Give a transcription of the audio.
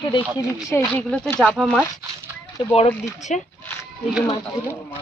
দেখিয়ে দিচ্ছে, এই যেগুলো হচ্ছে জাভা মাছ, তো বরফ দিচ্ছে এই যে মাছগুলো।